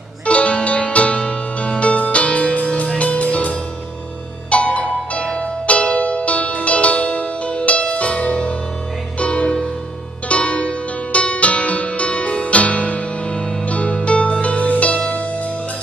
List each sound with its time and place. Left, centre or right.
0.3 s music: left